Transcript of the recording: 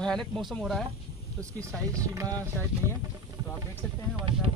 भयानक मौसम हो रहा है, तो उसकी साइज सीमा शायद नहीं है। तो आप देख सकते हैं हमारे साथ।